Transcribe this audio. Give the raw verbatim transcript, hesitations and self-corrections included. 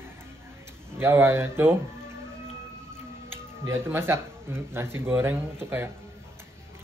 Ya awalnya tuh dia tuh masak nasi goreng tuh kayak.